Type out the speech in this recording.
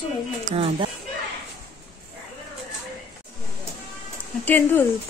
ആ, അതാ. മറ്റെന്തോ അത്?